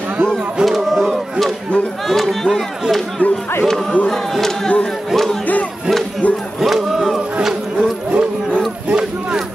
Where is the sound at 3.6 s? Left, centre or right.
Centre.